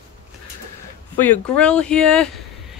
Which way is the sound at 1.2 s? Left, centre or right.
Centre.